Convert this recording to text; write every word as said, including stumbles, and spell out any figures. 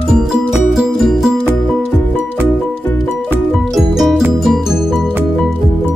(no speech)